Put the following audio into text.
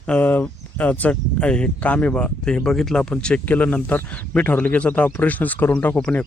चं हे काम आहे बा. तर हे बघितलं आपण, चेक केलं. नंतर मी ठरवलं की याचं आता ऑपरेशनच करून टाकू, पण.